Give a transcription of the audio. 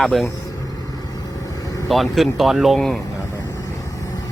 เบิง ตอนขึ้นตอนลงนะครับ